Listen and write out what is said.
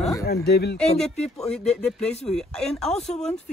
And they will And the people, the place we, and also one thing.